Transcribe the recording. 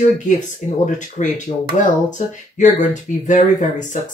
Your gifts in order to create your wealth, you're going to be very, very successful.